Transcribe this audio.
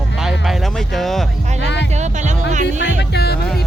ไปแล้วไม่เจอ ไปแล้วไม่เจอไปแล้วเมื่อวานนี้ ไปก็เจอบางที